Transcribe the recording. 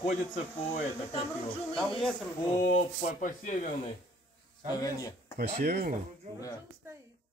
Ходится по это, Там руджум. Там есть по северной стороне. По северной? Да. Стоит.